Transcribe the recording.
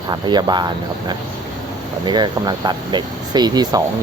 ถานพยาบาลนะครับนะ ตอนนี้ก็กำลังตัดเหล็กซี่ที่2